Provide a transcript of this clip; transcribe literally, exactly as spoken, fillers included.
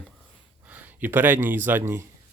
І передній, і задній.